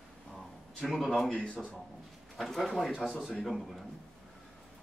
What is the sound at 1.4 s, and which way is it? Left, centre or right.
Speech, centre.